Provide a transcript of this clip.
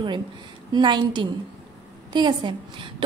কৰিম 19, ঠিক আছে।